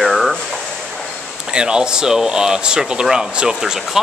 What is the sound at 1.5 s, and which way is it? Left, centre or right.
Speech, centre.